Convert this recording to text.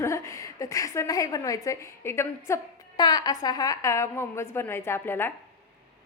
तर तसं नाही बनवायचं, एकदम चपटा असा हा मोमोज बनवायचा आपल्याला.